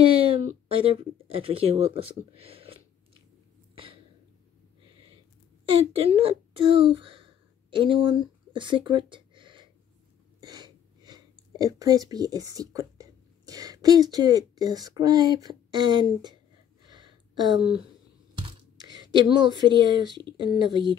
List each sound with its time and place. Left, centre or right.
0.2 s speech: right
3.7 s throat clearing: right
5.7 s speech: right
16.8 s a sound: centre
18.3 s speech: centre